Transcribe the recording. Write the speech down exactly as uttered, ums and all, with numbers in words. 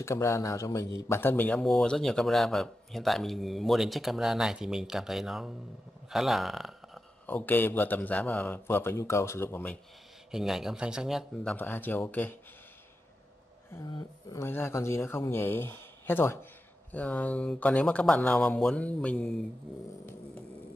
Camera nào cho mình thì bản thân mình đã mua rất nhiều camera và hiện tại mình mua đến chiếc camera này thì mình cảm thấy nó khá là ok, vừa tầm giá và phù hợp với nhu cầu sử dụng của mình. Hình ảnh, âm thanh sắc nét, đàm thoại hai chiều ok. Ngoài ra còn gì nữa không nhỉ? Hết rồi. À, còn nếu mà các bạn nào mà muốn mình.